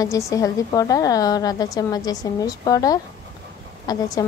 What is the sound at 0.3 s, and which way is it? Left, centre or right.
A woman's voice, centre.